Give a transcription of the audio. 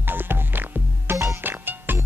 (no speech)